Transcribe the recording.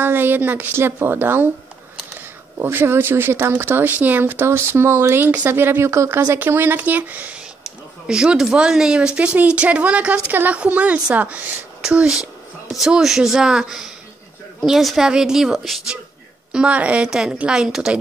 Ale jednak źle podał. Bo przewrócił się tam ktoś, nie wiem kto, Smalling zabiera piłkę Okazakiemu, jednak nie. Rzut wolny, niebezpieczny i czerwona kartka dla Hummelsa. Cóż za niesprawiedliwość. Ten Klein tutaj.